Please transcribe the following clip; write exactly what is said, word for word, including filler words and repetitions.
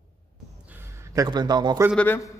Quer complementar alguma coisa, bebê?